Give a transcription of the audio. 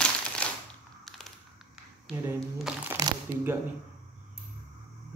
Ini ada ininya, ada tiga nih.